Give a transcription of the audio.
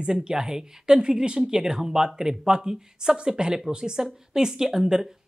reason क्या है, configuration की अगर हम बात करें बाकी, सबसे पहले प्रोसेसर, तो इसके अंदर